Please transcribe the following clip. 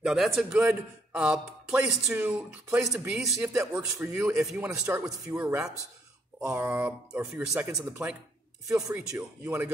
Now that's a good place to be. See if that works for you. If you want to start with fewer reps or fewer seconds on the plank, feel free to. You want to